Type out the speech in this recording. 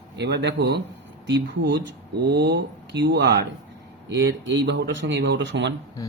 এবার দেখো, ত্রিভুজ OQR এর এই বাহুটার সঙ্গে এই বাহুটা সমান।